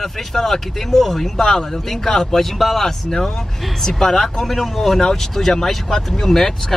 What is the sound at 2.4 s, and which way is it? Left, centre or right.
Speech, centre.